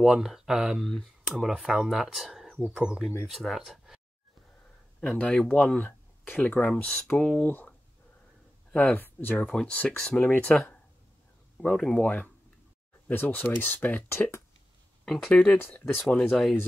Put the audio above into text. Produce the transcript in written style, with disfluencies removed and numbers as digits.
One, and when I found that, we'll probably move to that. And a 1 kilogram spool of 0.6 millimeter welding wire. There's also a spare tip included. This one is a